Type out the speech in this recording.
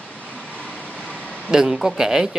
Đừng có kể cho.